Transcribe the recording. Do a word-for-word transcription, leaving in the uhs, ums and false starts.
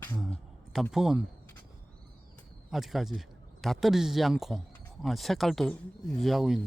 어, 단풍은 아직까지 다 떨어지지 않고 아, 색깔도 유지하고 있는.